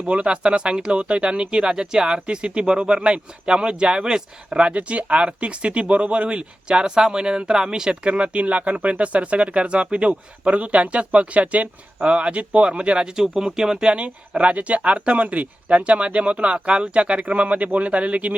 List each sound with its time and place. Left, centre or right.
0.1 s speech: right
13.9 s speech: right